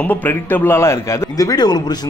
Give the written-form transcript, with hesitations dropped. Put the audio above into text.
ரொம்ப ப்ரெடிக்டபிளாலாம் இருக்காது. இந்த வீடியோ உங்களுக்கு பிடிச்சிருந்தா.